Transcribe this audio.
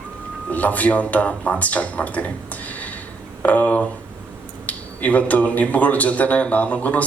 Love you ಅಂತ ಮಾತು start ಮಾಡ್ತೀನಿ. ಇವತ್ತು ನಿಮ್ಗಳ ಜೊತೆನೆ ನನಗೂ.